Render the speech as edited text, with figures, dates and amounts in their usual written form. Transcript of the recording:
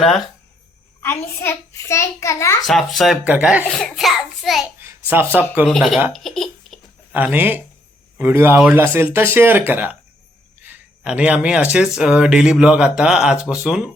आणि सबस्क्राईब करा. साफसाफ का काय? सबस्क्राईब. साफसाफ करून टाका आणि व्हिडिओ आवडला असेल तर शेअर करा. आणि आम्ही असेच डेली ब्लॉग आता आजपासून.